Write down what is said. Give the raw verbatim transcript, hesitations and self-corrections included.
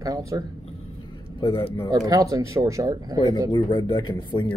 Pouncer. Play that in the or Pouncing Shore Shark. Play in the blue red deck and fling your.